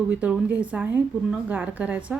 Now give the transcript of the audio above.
वितळून घ्यायचा आहे, पूर्ण गार करायचा.